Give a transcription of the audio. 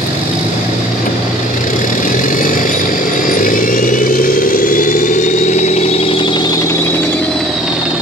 (no speech)